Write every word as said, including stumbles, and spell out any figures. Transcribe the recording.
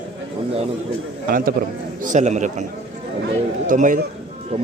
Anantapuram. Anantapuram. Cell number చెప్పండి. తొంభై ఐదు. తొంభై ఐదు.